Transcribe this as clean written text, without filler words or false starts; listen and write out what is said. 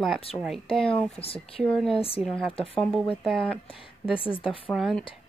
Flaps right down for secureness. You don't have to fumble with that. This is the front.